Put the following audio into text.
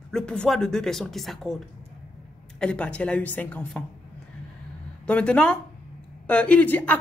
Le pouvoir de deux personnes qui s'accordent. Elle est partie, elle a eu 5 enfants. Donc maintenant, il lui dit, à